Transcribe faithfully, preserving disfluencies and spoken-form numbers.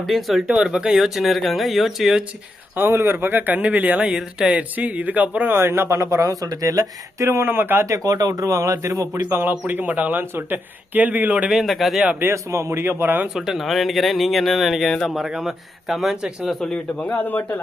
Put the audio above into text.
அப்படின்னு சொல்லிட்டு ஒரு பக்கம் யோசிச்சுன்னு இருக்காங்க. யோசிச்சு யோசிச்சு அவங்களுக்கு ஒரு பக்கம் கண்ணு வெளியெல்லாம் இருட்டாயிருச்சு. இதுக்கப்புறம் என்ன பண்ண போறாங்கன்னு சொல்லிட்டு தெரியல. திரும்ப நம்ம கார்த்தியை கோட்டை விட்டுருவாங்களா, திரும்ப பிடிப்பாங்களா பிடிக்க மாட்டாங்களான்னு சொல்லிட்டு கேள்விகளோடவே இந்த கதையை அப்படியே சும்மா முடிக்க போறாங்கன்னு சொல்லிட்டு நான் நினைக்கிறேன். நீங்க என்ன நினைக்கிறீங்க தான் மறக்காம கமெண்ட் செக்ஷன்ல சொல்லிவிட்டு போங்க. அது மட்டும் இல்ல.